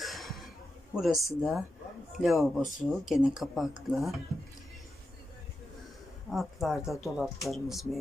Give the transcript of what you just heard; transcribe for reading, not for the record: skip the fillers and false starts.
Burası da lavabosu, gene kapaklı. Altlarda dolaplarımız mevcut.